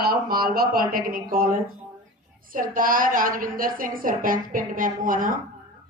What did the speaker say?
Of Malwa Polytechnic College, Sardar Rajwinder Singh, Sarpanch, Pind Memuana.